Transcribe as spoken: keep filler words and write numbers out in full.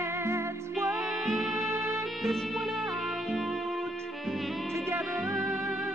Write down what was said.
Let's work this one out together.